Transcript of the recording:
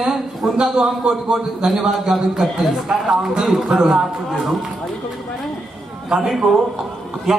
हैं, उनका तो हम कोटि कोटि धन्यवाद ज्ञापित करते हैं। जी आपको दे दूं कवि को। या।